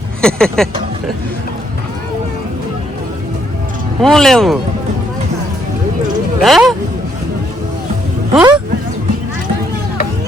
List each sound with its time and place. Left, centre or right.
0.2 s speech: centre
4.0 s speech: centre
6.4 s speech: centre
8.4 s speech: centre